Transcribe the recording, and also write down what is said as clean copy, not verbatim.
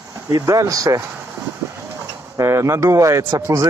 И дальше надувается пузырь.